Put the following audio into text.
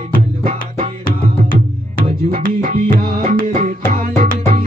जलवा तेरा। वजूदी पिया मेरे खालिद।